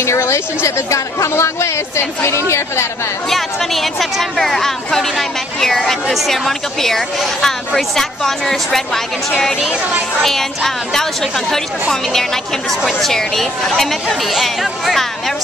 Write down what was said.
Your relationship has come a long way since meeting here for that event. Yeah, it's funny. In September, Cody and I met here at the Santa Monica Pier for Zach Bonner's Red Wagon charity, and that was really fun. Cody's performing there, and I came to support the charity and met Cody. And ever